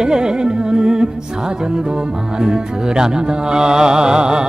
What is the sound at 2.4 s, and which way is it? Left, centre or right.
Music, centre.